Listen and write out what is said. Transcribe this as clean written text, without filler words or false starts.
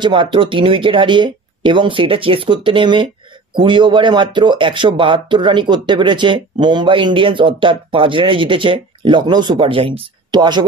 মাত্র 3 উইকেট হারিয়ে এবং সেটা চেস করতে নেমে 20 ওভারে মাত্র 172 রানই করতে পেরেছে মুম্বাই ইন্ডিয়ান্স, অর্থাৎ 5 রানে জিতেছে লখনৌ সুপার জায়ান্টস। তো আশা